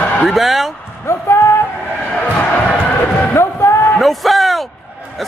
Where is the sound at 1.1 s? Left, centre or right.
Left.